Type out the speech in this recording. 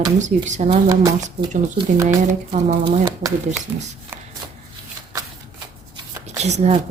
Yükselen ve Mars burcunuzu dinleyerek harmanlama yapabilirsiniz. İkizler.